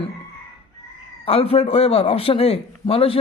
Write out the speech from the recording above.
Alfred Weber, option A. Malaysia.